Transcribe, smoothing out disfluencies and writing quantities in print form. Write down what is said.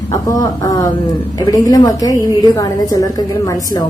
അപ്പോ എവിടെയെങ്കിലുമൊക്കെ ഈ വീഡിയോ കാണുന്ന ചിലർക്കെങ്കിലും മനസ്സിലാവും.